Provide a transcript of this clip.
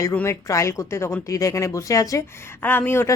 রুমের ট্রায়াল করতে, তখন ত্রিধা এখানে বসে আছে আর আমি ওটা।